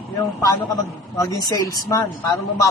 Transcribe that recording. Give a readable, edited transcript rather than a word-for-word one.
Yung paano ka maging salesman, paano mo.